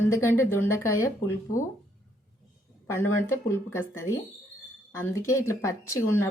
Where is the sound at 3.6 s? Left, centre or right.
Centre.